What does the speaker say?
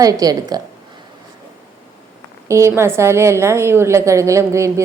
വഴറ്റിയെടുക്കുക. ഈ മസാലയെല്ലാം ഈ ഉരുളക്കിഴങ്ങിലും ഗ്രീൻ.